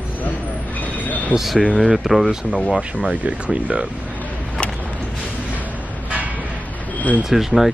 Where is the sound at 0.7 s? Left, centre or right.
Left.